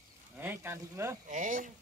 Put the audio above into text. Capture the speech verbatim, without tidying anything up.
ហេកាន់តិចមើល អេ។